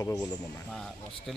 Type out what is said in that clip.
হবে বলে মনে হয়? না, অস্ট্রেলিয়া।